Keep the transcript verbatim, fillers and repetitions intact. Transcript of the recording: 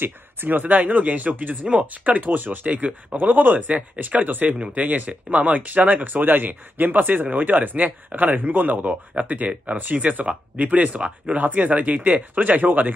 次の世代の原子力技術にもしっかり投資をしていく。まあ、このことをですね、しっかりと政府にも提言して、まあまあ、岸田内閣総理大臣、原発政策においてはですね、かなり踏み込んだことをやってて、あの、新設とか、リプレイスとか、いろいろ発言されていて、それじゃ評価でき